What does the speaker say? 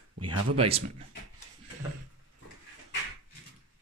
We have a basement.